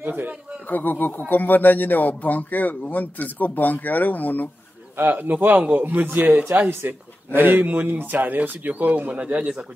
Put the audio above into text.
Gute? Kuko mbona nyine wa banke, ubundi tuzi ko banke ari umuntu. Ni ukuvuga ngo mu gihe cyahise nari munini cyane, usibye ko umuntu agerageza.